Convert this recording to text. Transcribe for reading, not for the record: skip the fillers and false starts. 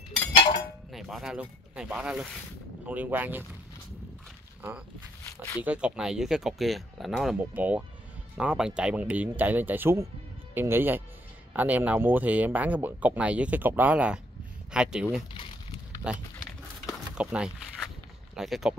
Cái này bỏ ra luôn, cái này bỏ ra luôn, không liên quan nha. Đó. Chỉ cái cục này với cái cục kia là nó là một bộ, nó bằng chạy bằng điện, chạy lên chạy xuống, em nghĩ vậy. Anh em nào mua thì em bán cái cục này với cái cục đó là 2 triệu nha. Đây, cục này là cái cục.